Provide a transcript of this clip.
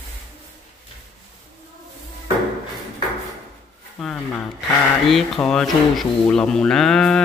Mà tha ý khó chú chú là mù na.